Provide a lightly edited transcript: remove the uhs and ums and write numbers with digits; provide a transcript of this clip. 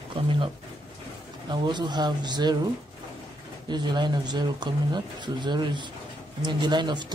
coming up. And we also have 0. This is the line of 0 coming up. So 0 is, I mean the line of